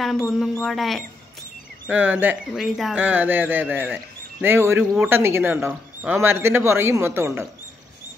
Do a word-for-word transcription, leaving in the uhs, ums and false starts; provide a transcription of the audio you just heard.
കാണുമ്പോ ഒന്നും കൂടെ ആ അതെ. ഇതാ. ആ അതെ അതെ അതെ അതെ. ദേ ഒരു കൂട്ടം നിൽക്കുന്നുണ്ടോ? ആ മരത്തിന്റെ പുറകിൽ മൊത്തം ഉണ്ട്.